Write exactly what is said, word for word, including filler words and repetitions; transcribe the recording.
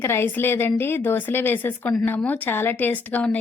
Rice లేదండి, దోశలే వేసేసుకుంటున్నాము. చాలా టేస్ట్గా ఉన్నాయి.